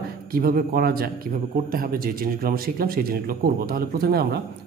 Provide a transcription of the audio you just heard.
কিভাবে করা যায়, কিভাবে করতে হবে, যে জিনিসগুলো আমরা শিখলাম সেই জিনিসগুলো করব। তাহলে প্রথমে আমরা